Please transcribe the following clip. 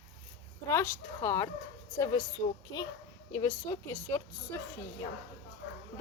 Крашт Харт – це високий і високий сорт Софія.